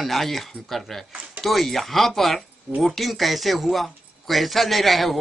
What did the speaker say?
ना ही हम कर रहे। तो यहाँ पर वोटिंग कैसे हुआ, कैसा ले रहे हो?